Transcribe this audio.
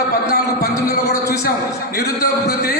14, 19లో కూడా చూసాం. నిరుద్యోగ భృతి.